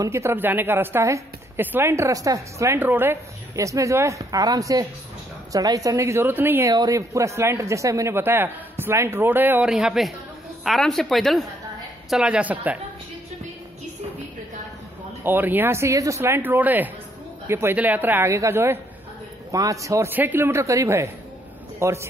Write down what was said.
उनकी तरफ जाने का रास्ता है। ये स्लाइंट रास्ता, स्लाइंट रोड है। इसमें जो है आराम से चढ़ाई चढ़ने की जरूरत नहीं है और ये पूरा स्लाइंट, जैसे मैंने बताया, स्लाइंट रोड है और यहाँ पे आराम से पैदल चला जा सकता है। और यहाँ से ये जो स्लाइंट रोड है, ये पैदल यात्रा आगे का जो है 5 और 6 किलोमीटर करीब है और।